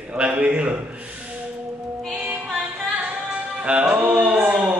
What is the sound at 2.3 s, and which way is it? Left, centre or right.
Music, right.